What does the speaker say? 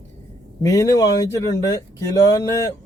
മീൻ വാങ്ങിച്ചിട്ടുണ്ട്. കിലോന്.